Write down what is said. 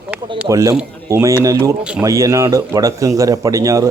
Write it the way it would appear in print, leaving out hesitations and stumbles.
കൊല്ലം ഉമയനല്ലൂർ, മയ്യനാട്, വടക്കുംകര പടിഞ്ഞാറ്.